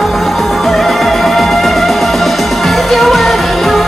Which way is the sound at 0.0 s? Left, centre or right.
Centre.